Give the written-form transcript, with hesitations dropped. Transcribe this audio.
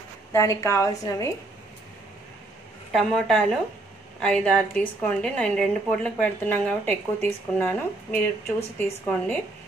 దానికి కావాల్సినవి టమోటాలు 5-6 తీసుకోండి. నేను 2 పూటలకు పెడుతున్నాను కాబట్టి ఎక్కువ తీసుకున్నాను, మీరు చూసి తీసుకోండి.